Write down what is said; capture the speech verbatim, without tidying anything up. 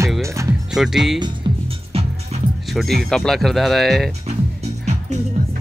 हुए छोटी छोटी के कपड़ा खरीदा रहा है।